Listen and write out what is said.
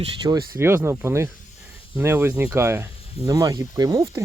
Більше чогось серйозного по них не виникає. Нема гібкої муфти.